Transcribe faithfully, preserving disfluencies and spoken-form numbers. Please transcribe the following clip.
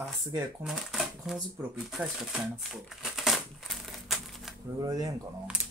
あ、すげえ、この、このジップロックいっかいしか使えなさそう。これぐらいでええんかな。